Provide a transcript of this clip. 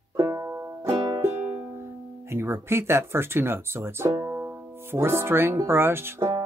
And you repeat that first two notes. So it's fourth string brush,